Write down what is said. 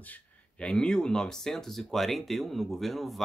Já em 1941, no governo